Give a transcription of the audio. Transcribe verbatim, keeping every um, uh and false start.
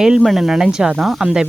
மேல் மண் நனைஞ்சாதான் அந்த.